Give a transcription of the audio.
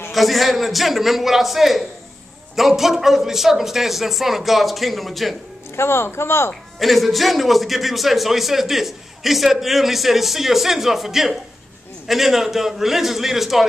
Because he had an agenda. Remember what I said? Don't put earthly circumstances in front of God's kingdom agenda. Come on, come on. And his agenda was to get people saved. So he says this. He said to them, he said, see, your sins are forgiven. And then the religious leaders started